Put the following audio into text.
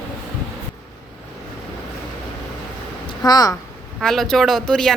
હા, હાલો જોડો તુરિયા.